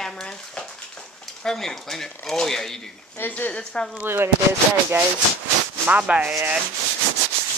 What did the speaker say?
Camera. Probably need to clean it. Oh yeah, you do. Is it? That's probably what it is. Sorry guys. My bad.